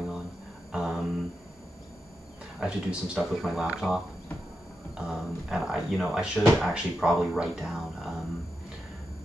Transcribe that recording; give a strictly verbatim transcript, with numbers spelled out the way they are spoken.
On. Um, I have to do some stuff with my laptop. Um, and I, you know, I should actually probably write down, um,